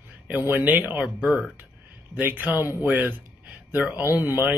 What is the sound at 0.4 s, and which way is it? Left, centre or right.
Speech, right.